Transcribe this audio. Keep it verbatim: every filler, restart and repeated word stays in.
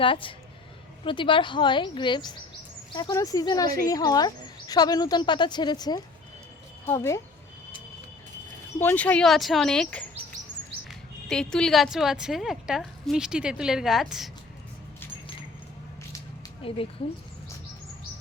গাছ প্রতিবার হয় গ্রেপস, এখনও সিজন আসেনি হওয়ার, সবে নতুন পাতা ছেড়েছে, হবে। বনসাইও আছে অনেক, তেঁতুল গাছও আছে, একটা মিষ্টি তেঁতুলের গাছ, এই দেখুন।